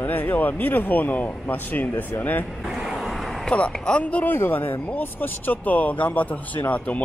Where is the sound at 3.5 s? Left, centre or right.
Left.